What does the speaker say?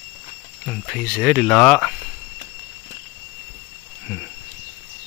An phei zel ila.